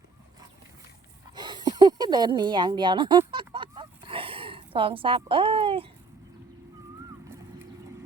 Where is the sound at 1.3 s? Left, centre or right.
Centre.